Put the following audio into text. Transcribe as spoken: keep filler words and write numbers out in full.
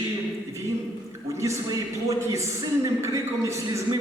Він у дні своєї плоті з сильним криком і слізьми.